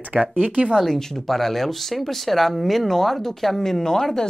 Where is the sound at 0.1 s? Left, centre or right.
Right.